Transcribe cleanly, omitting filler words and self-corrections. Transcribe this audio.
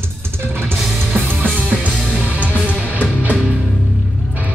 (no speech)